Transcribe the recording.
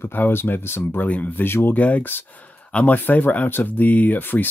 Superpowers made for some brilliant visual gags. And my favourite out of the three